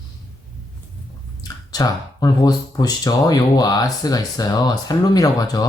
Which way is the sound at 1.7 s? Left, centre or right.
Centre.